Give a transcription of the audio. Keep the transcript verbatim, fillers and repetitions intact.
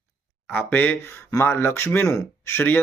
આપે માં લક્ષ્મીનું શ્રી.